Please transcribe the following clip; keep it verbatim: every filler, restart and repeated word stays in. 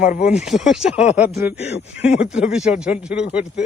আমার বন্ধু শাহবাতের মূত্র বিসর্জন শুরু করতে।